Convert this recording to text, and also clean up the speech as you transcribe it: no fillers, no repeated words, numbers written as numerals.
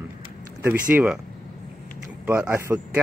the receiver, but I forgot.